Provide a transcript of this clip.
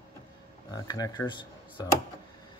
connectors. So.